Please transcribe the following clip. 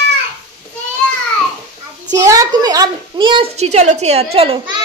Chair তুমি নিয়ে আসছি, চলো চেয়ার, চলো।